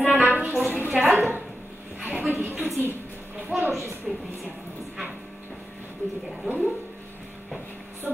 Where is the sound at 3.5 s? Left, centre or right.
Centre.